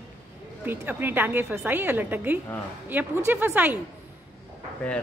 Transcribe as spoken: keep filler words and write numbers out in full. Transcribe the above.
पीठ अपनी टांगे फंसाई और लटक गई। हाँ। या पूंछे फंसाई? पैर।